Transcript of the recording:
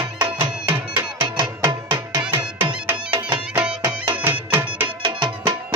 (no speech)